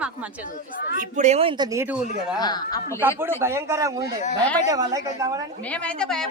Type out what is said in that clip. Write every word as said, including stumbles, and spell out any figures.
మాకు మంచిగా చూపిస్తుంది. ఇప్పుడేమో ఇంత నీట్గా ఉంది కదా, అప్పుడు ఒకప్పుడు భయంకరంగా ఉండే, భయపడే వాళ్ళ ఇక్కడ రావడానికి? మేమైతే భయ.